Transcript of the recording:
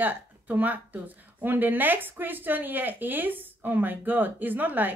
Yeah, tomatoes. On the next question here is, oh my God, it's not like.